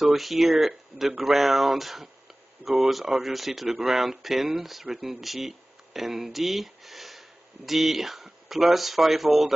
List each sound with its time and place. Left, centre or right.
0.0 s speech: centre